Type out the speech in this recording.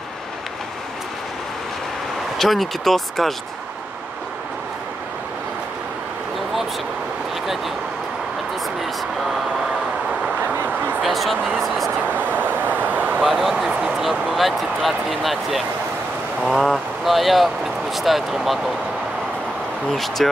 Чё Никитос скажет? Ну, в общем, крокодил. Это смесь гашеной извести, вареной в нитробурате тратринате. Ну, а я предпочитаю трамадол. Ништяк.